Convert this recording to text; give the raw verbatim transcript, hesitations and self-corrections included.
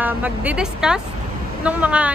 Magdi-discuss ng mga